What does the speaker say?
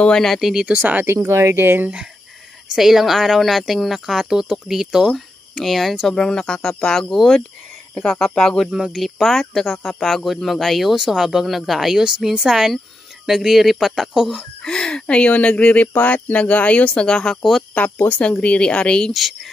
Natin dito sa ating garden. Sa ilang araw nating nakatutok dito. Ayan, sobrang nakakapagod. Nakakapagod maglipat, nakakapagod mag-ayos. So habang nag-aayos, minsan nagre-repot ako. Ayun, nagre-repot, nag-aayos, naghahakot, tapos nagre-rearrange.